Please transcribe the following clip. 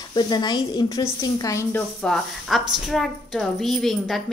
with a nice interesting kind of abstract weaving that